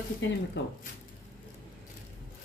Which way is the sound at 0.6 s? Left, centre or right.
Left.